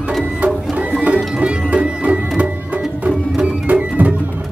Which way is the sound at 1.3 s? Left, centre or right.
Right.